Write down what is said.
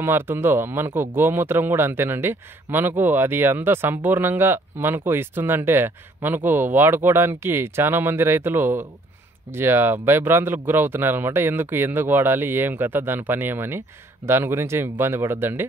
మారుతుందో మనకు గోమూత్రం కూడా అంతేనండి. మనకు అది అంత సంపూర్ణంగా మనకు ఇస్తుందంటే మనకు వాడుకోవడానికి చాలామంది రైతులు భయభ్రాంతులకు గురవుతున్నారనమాట. ఎందుకు వాడాలి, ఏం కథ, దాని పని ఏమని, దాని గురించి ఇబ్బంది పడొద్దండి.